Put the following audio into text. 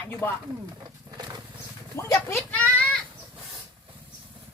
อยู่บ่ มึงอย่าปิดนะ